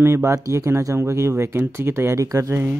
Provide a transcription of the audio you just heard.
मैं बात ये कहना चाहूँगा कि जो वैकेंसी की तैयारी कर रहे हैं।